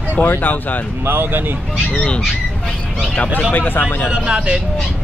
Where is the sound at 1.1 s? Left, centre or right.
Right.